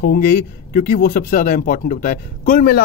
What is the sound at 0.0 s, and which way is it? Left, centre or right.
Speech, left.